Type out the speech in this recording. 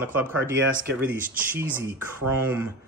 The Club Car DS, get rid of these cheesy chrome